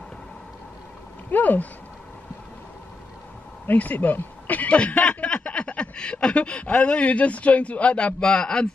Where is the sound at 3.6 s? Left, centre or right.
Left.